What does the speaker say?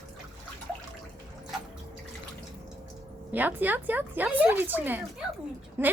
Yat yat yat yat suyun içine. Yapmayacağım.